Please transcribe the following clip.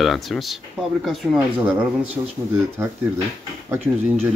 Garantimiz. Fabrikasyon arızalar. Arabanız çalışmadığı takdirde akünüzü incele.